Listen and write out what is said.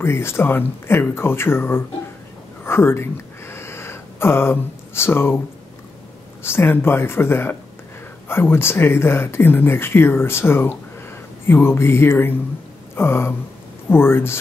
Based on agriculture or herding. So stand by for that. I would say that in the next year or so, you will be hearing words.